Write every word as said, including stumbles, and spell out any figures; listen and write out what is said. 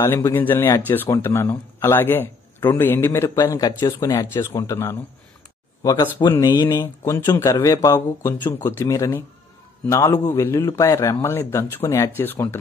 తాలింపు గింజల్ని యాడ్ చేసుకుంటున్నాను. అలాగే రెండు ఎండుమిరపకాయలను కట్ చేసుకుని యాడ్ చేసుకుంటున్నాను. ఒక స్పూన్ నెయ్యిని, కొంచెం కరివేపాకు, కొంచెం కొత్తిమీరని, నాలుగు వెల్లుల్లిపాయ రెమ్మల్ని దంచుకుని యాడ్ చేసుకుంటున్నాను.